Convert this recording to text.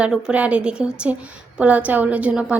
উপরে। আর এদিকে হচ্ছে পোলাও চাউলের জন্য পানি।